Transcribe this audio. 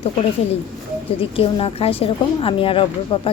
তো করে ফেলি, যদি কেউ না খায় সেরকম আমি আর অভ্র পাপা।